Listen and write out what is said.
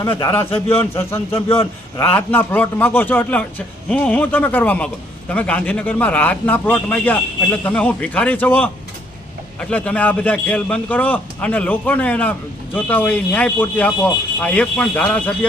તમે ધારાસભ્યો અને સંસદ સભ્યો રાહતના પ્લોટ માગો છો એટલે હું તમે કરવા માગો? તમે ગાંધીનગરમાં રાહતના પ્લોટ માગ્યા એટલે તમે હું ભિખારી છો? એટલે તમે આ બધા ખેલ બંધ કરો અને લોકોને એના જોતા હોય એ ન્યાય પૂરતી આપો. આ એક પણ ધારાસભ્ય.